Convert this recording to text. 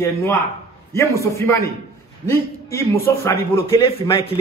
Es noir, i ye muso finman de ye. Ni i muso fila b'i bolo, kelen finman ye, kelen.